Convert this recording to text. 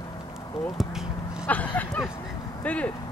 Oh. Hit it.